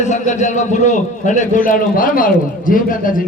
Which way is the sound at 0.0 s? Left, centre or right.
Left.